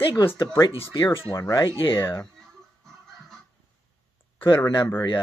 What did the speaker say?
Think it was the Britney Spears one, right? Yeah. Couldn't remember, yeah.